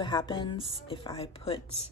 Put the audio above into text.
What happens if I put